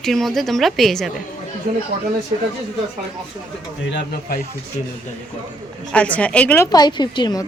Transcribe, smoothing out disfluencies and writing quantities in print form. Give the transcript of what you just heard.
মধ্যে তোমরা পেয়ে যাবে। পিছনে কটনের সেট আছে, সেটা 550-র মধ্যে পাবে। এটা আপনার 550-র মধ্যে আছে কটন। আচ্ছা, এগুলো 550-র মধ্যে।